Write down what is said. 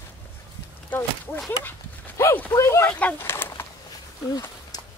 Rồi, ui cái. Hey, ui, đừng.